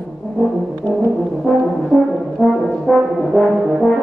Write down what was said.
(no speech)